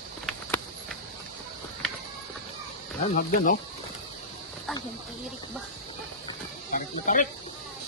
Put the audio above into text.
Ayan, hagdan, no? Ay, ang tirik ba? Tarik na tarik.